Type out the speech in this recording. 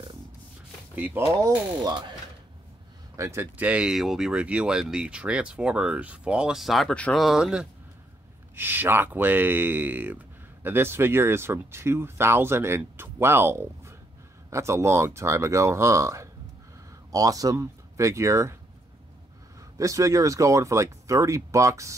People. And today we'll be reviewing the Transformers Fall of Cybertron Shockwave. And this figure is from 2012. That's a long time ago, huh? Awesome figure. This figure is going for like 30 bucks.